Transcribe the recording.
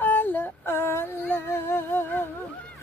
Alaala.